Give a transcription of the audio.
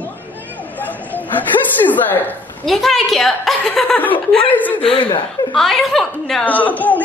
She's like, you're kind of cute. Why is he doing that? I don't know.